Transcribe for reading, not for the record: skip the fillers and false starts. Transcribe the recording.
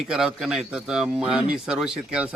करावं का नाही, तर आम्ही सर्व शेतकऱ्याला.